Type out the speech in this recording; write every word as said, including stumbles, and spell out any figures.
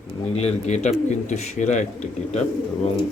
নীলের get up কিন্তু সেরা একটা গেট আপ এবং।